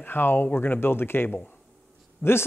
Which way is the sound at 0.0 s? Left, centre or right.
Left.